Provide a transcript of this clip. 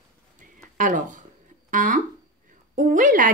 Alors, 1. Où est la